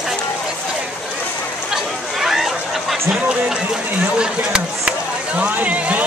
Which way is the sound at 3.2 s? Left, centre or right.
Right.